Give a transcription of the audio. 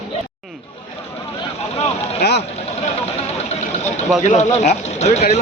हा. बाजूला. हा?